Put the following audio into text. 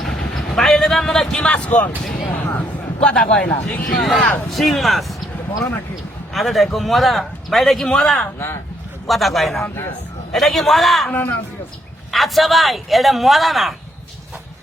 ভাই, এটা আপনারা কি মাছ কোন? কথা কয় না। শিং মাছ। আরে দেখো মরা। ভাই, এটা কি মরা? কথা কয় না। এটা কি মরা? আচ্ছা ভাই, এটা মরা না।